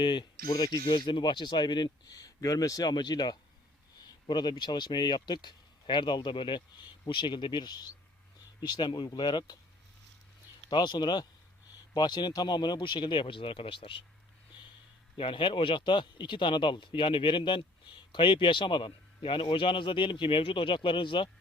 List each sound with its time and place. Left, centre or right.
0.0 s speech: left
10.7 s speech: left
15.2 s a man's voice: left